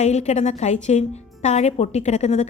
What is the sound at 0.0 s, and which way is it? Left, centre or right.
A woman's voice, left.